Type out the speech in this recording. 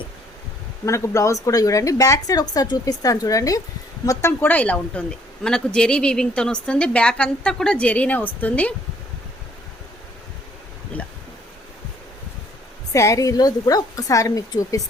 మనకు బ్లౌజ్ కూడా చూడండి, బ్యాక్ సైడ్ ఒకసారి చూపిస్తాను చూడండి. మొత్తం కూడా ఇలా ఉంటుంది. మనకు జెరీ వీవింగ్తో వస్తుంది. బ్యాక్ అంతా కూడా జెరీనే వస్తుంది. ఇలా శారీలో కూడా ఒక్కసారి మీకు చూపిస్తాను.